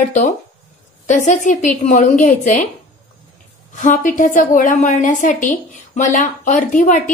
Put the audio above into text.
तो तसंच हे पीठ मळून घ्यायचंय. हा पिठाचा गोळा मळण्यासाठी मला अर्धी वाटी.